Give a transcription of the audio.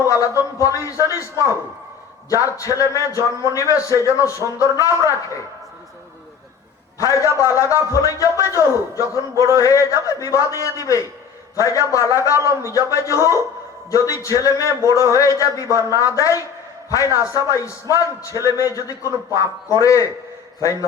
ওয়ালাদুন ফালিহিসান ইসমাহু, যার ছেলে মেয়ে জন্ম নিবে সে যেন সুন্দর নাম রাখে। ফাইজা বালাগা ফলে যাবে জহু, যখন বড় হয়ে যাবে বিবাহ দিয়ে দিবে। ফাইজা বালাগা আলম মিজাবে জহু, যদি ছেলে মেয়ে বড় হয়ে যায় বিবাহ না দেয়, ফাইন আসাবা ইসমান, ছেলে মেয়ে যদি কোনো পাপ করে, ফাইন।